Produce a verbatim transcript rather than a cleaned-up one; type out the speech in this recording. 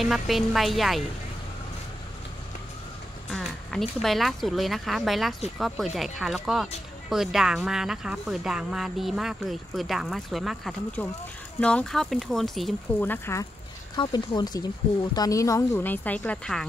มาเป็นใบใหญ่ อ่า อันนี้คือใบล่าสุดเลยนะคะ ใบล่าสุดก็เปิดใหญ่ค่ะ แล้วก็เปิดด่างมานะคะ เปิดด่างมาดีมากเลย เปิดด่างมาสวยมากค่ะท่านผู้ชม น้องเข้าเป็นโทนสีชมพูนะคะ เข้าเป็นโทนสีชมพู ตอนนี้น้องอยู่ในไซส์กระถาง